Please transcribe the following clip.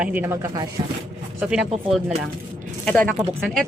Hindi na magkakasya. So, pinagpo-fold na lang. Ito, anak, mabuksan. Ito.